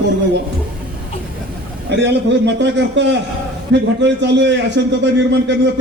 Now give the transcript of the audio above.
अरे, याला फक्त मता करता हे घोटाळे चालू आहे, अशांतता निर्माण करण्याचा.